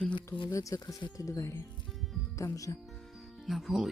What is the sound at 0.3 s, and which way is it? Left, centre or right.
Speech, left.